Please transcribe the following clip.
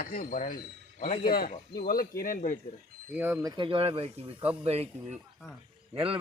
ಬರಲ್ಲ ಹೊಲ. ಈಗ ನೀವು ಹೊಲಕ್ಕೆ ಏನೇನು ಬೆಳಿತೀರಿ? ಈಗ ಮೆಕ್ಕೆಜೋಳ ಬೆಳಿತೀವಿ, ಕಬ್ಬು ಬೆಳಿತೀವಿ. ನೆಲ್ಲು.